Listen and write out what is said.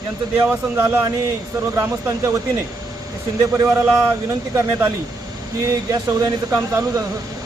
यांचं देहावसान झालं आणि सर्व ग्रामस्थांच्या वतीने शिंदे परिवाराला विनंती करण्यात आली की या शवदाहिनीचं काम चालू.